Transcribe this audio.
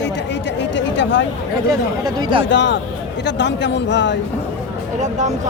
এইটা ভাই? এটা দুই দাঁত। দুই দাঁত। এটার দাম কেমন ভাই? এটার দাম।